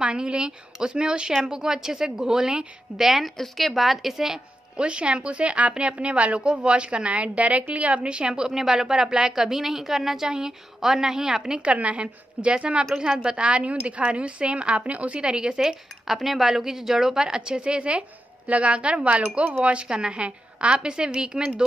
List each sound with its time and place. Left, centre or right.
0.0 s a woman's voice: right
4.7 s a woman's voice: right
11.6 s a woman's voice: right